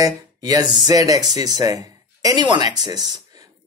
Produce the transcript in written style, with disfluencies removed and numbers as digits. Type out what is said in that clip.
या Z axis है, any one axis.